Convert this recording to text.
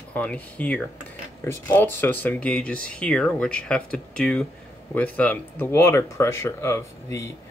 on here. There's also some gauges here which have to do with the water pressure of the